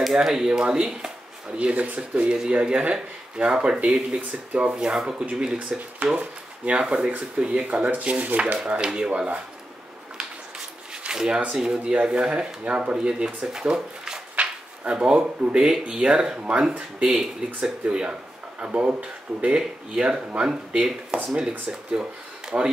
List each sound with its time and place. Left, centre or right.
0.0 s speech: centre
1.6 s speech: right
4.5 s speech: right
4.7 s speech: centre
11.1 s speech: centre
12.6 s speech: right
14.3 s a sound: right
15.5 s speech: centre